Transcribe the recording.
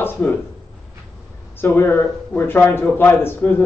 Smooth. So we're trying to apply the smoothness.